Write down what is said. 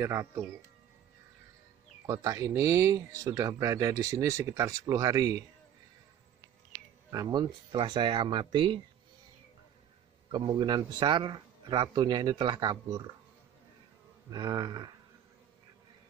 Ratu. Kotak ini sudah berada di sini sekitar 10 hari. Namun setelah saya amati, kemungkinan besar ratunya ini telah kabur. Nah,